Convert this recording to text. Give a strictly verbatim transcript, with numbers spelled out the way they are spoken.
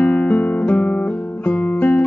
(no speech)